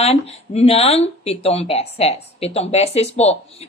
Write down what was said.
Ng 7 beses. 7 beses po.